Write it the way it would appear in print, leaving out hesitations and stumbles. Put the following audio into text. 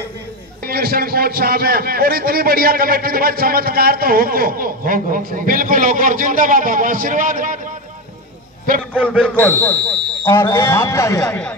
Krishna coach साहब है और इतनी बढ़िया कमेटी तो भाई चमत्कार तो होगो, बिल्कुल होगो। और जिंदाबाद बाबा आशीर्वाद। बिल्कुल बिल्कुल। और आपका।